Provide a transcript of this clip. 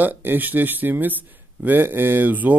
Eşleştiğimiz ve zor.